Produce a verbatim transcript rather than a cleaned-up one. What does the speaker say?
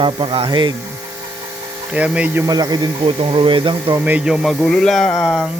Papakahig. Kaya medyo malaki din po itong ruwedang to. Medyo magulo lang.